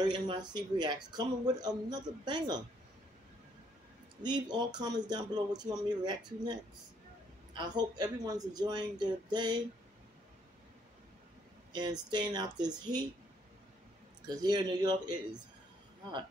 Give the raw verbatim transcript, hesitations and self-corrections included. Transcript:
N Y C Reacts, coming with another banger. Leave all comments down below what you want me to react to next. I hope everyone's enjoying their day and staying out this heat, 'cause here in New York it is hot.